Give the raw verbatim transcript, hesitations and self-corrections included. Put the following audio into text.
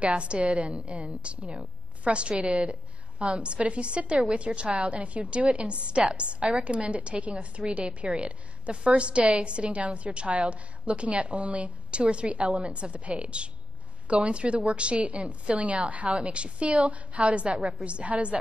Flabbergasted and, and you know, frustrated. Um, but if you sit there with your child and if you do it in steps, I recommend it taking a three-day period. The first day, sitting down with your child, looking at only two or three elements of the page. Going through the worksheet and filling out how it makes you feel, how does that represent, how does that